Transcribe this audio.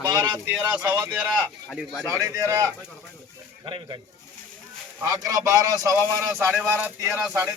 12, 13, 13.25, 13.5, 11, 12, 12.25, 12.5, 13, साडे.